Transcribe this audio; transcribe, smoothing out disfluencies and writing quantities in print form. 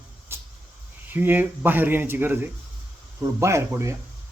ही बाहेर येण्याची गरज आहे, थोडं बाहेर पडूया.